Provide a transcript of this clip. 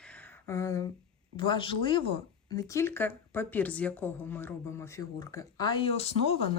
Важливо не тільки папір, з якого ми робимо фігурки, а й основа, на